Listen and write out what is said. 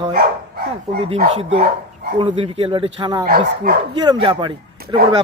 হয়। হ্যাঁ, কোনো ডিম সিদ্ধ, কোনো দিন বিকেল একটু ছানা বিস্কুট, যেরকম যা পারি এটা করে।